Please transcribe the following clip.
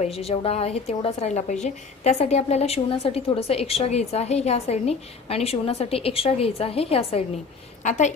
पाहिजे, जेवढा आहे तेवढाच राहिला पाहिजे. त्यासाठी आपल्याला शिवण्यासाठी थोडंसं एक्स्ट्रा घ्यायचं आहे ह्या साईडनी आणि शिवण्यासाठी एक्स्ट्रा घ्यायचं आहे ह्या साईडनी. आता.